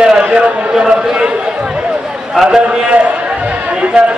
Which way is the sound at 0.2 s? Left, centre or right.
Right.